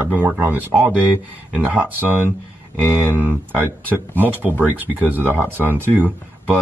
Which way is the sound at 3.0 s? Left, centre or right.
Right.